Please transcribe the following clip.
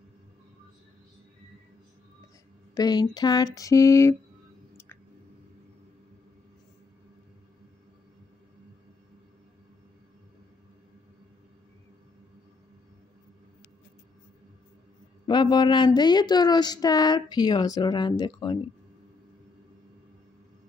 به این ترتیب. و با رنده درشت‌تر پیاز رو رنده کنید.